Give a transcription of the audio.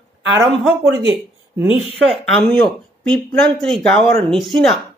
আৰম্ভ কৰি দিয়ে, নিশ্চয় আমিও পিপলান্ত্ৰি গাঁৱৰ নিচিনা।